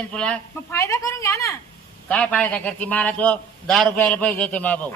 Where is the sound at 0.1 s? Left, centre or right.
Centre.